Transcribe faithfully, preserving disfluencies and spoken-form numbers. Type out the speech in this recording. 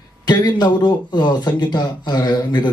Kevin ಅವರು ಆ, ಸಂಗೀತ ಆ, ನಿರ್ದೇಶನ.